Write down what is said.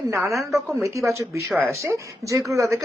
নানান রকম নেতিবাচক বিষয় আসে যেগুলো তাদেরকে।